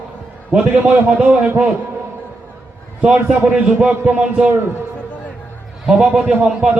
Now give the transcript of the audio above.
গতিকে মই সদৌ শেষত চৰ চাপৰি যুৱ ঐক্য মঞ্চৰ সভাপতি, সম্পাদক।